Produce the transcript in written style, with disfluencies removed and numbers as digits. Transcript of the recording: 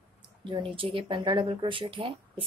जो नीचे के 15 डबल क्रोशेट हैं।